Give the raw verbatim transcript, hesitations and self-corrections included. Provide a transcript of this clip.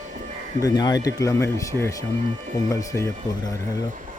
இன்று ஞாயிற்றுக்கிழமை விசேஷம், பொங்கல் செய்ய போகிறார்கள்.